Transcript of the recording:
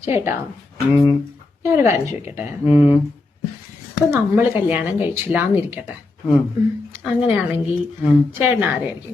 ചേട്ടാ, ഞാനൊരു കാര്യം ചോദിക്കട്ടെ? ഇപ്പൊ നമ്മൾ കല്യാണം കഴിച്ചില്ല എന്നിരിക്കട്ടെ, അങ്ങനെയാണെങ്കിൽ ചേട്ടൻ ആരെയായിരിക്കും?